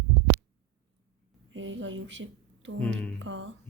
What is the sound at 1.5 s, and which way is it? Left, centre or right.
A woman's voice, right.